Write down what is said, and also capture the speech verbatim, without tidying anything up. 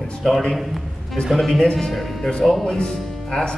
And starting is going to be necessary. There's always aspects.